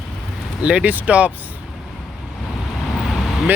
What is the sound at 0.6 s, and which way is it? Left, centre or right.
Speech, right.